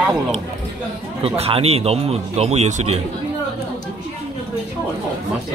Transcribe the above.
그 간이 너무 너무 예술이에요. 맛있어.